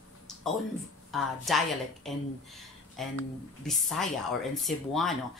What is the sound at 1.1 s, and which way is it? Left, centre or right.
A woman's voice, centre.